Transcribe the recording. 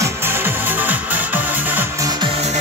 (no speech)